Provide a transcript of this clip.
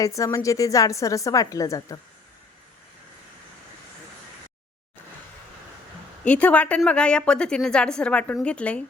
म्हणजे ते जाडसर असं वाटलं जातं. इथं वाटण बघा या पद्धतीने जाडसर वाटून घेतलंय.